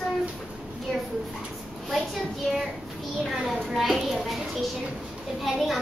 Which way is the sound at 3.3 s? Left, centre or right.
Centre.